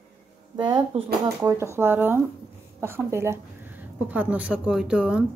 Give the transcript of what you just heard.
Və buzluğa qoyduqlarım, baxın belə bu padnosa qoydum.